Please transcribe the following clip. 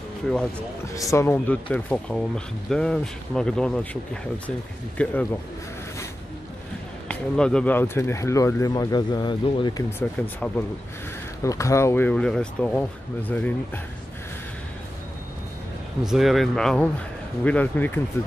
في واحد ال salon de thé الفوق هو ما خدامش. ماكدونالدز شو كي حابسين الكآبة. يلا دابا عاوتاني حلو هاد les magasins هادو، ولكن مساكن صحاب القهاوي و les restaurants مازالين مزيرين معاهم. ويلا ملي كنت.